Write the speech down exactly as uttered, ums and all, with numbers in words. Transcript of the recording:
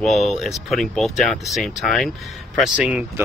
Well as putting both down at the same time, pressing the